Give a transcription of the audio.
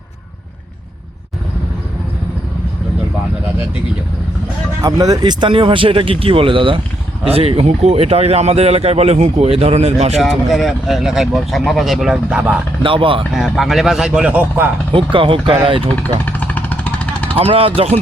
আপনাদের স্থানীয় ভাষায় এটা কি কি বলে দাদা? এই যে হুকো, এটা আমাদের এলাকায় বলে হুকো, এ ধরনের বাঁশ হচ্ছে। আমাদের এলাকায় চাকমা ভাষায় বলে দাবা। দাবা। হ্যাঁ, বাঙালি ভাষায় বলে হক্কা। হুক্কা, হুক্কা, রাইট, হুক্কা। আমরা যখন